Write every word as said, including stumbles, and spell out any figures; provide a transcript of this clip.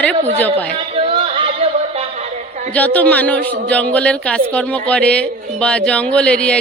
পুজো পায়। যত মানুষ জঙ্গলের কাজকর্ম করে বা জঙ্গল এরিয়ায়।